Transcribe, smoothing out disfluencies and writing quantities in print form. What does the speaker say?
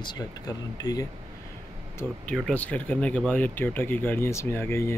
Select कर रहा हूँ, ठीक है। तो टोयोटा सेलेक्ट करने के बाद ये टोयोटा की गाड़ियाँ इसमें आ गई हैं।